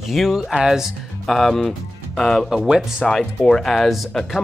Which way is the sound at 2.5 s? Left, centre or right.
Centre.